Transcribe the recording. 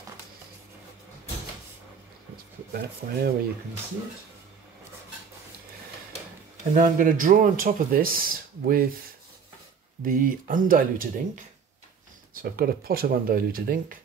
Let's put that there where you can see it. And now I'm going to draw on top of this with the undiluted ink. So I've got a pot of undiluted ink.